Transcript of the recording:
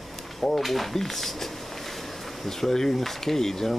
Horrible beast. It's right here in this cage. I don't